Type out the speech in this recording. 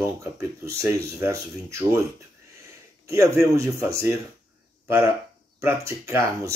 João capítulo 6, verso 28. Que havemos de fazer para praticarmos